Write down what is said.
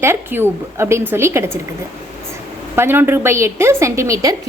Cube அப்படின்னு சொல்லி கிடச்சிருக்குது. 11/8 சென்டிமீட்டர்.